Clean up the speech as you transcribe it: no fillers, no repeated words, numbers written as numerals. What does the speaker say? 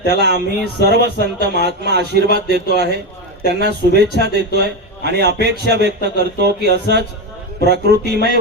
त्याला आम्ही सर्व संत महात्मा आशीर्वाद देतो आहे, त्यांना शुभेच्छा देतोय आणि अपेक्षा व्यक्त करतो की असंच प्रकृतीमय.